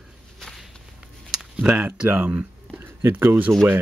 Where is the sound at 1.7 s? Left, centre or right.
Right.